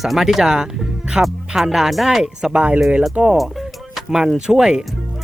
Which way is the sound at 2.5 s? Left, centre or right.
Right.